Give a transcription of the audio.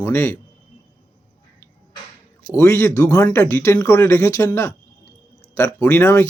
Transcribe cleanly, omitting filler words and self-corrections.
মনে ওই যে 2 ঘন্টা ডিটেন করে রেখেছেন না, তার পরিণামে।